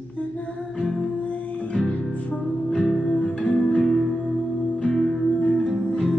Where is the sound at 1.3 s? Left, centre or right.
Left.